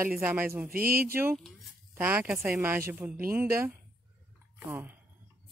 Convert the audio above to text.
Finalizar mais um vídeo, tá? Com essa imagem linda, ó.